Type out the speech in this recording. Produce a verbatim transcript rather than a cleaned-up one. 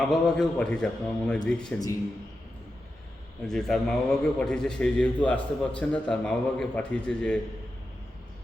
বাবাকেও পাঠিয়েছে, আপনারা মনে হয় দেখছেন জি। যে তার মা বাবাকেও পাঠিয়েছে। সে যেহেতু আসতে পারছে না, তার মা বাবাকে পাঠিয়েছে যে।